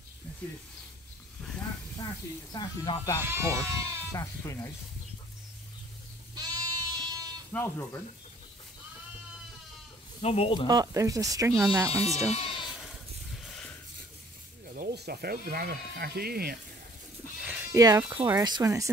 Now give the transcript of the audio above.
You see, it's actually not that coarse. It's actually pretty nice. Smells real good. No mold in it. Oh, there's a string on that one still. We got the old stuff out, but I'm actually eating it. Yeah, of course, when it's